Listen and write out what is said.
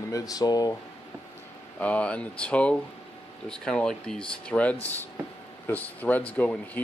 The midsole and the toe, there's kind of like these threads, because threads go in here.